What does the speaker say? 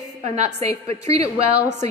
Not safe, but treat it well so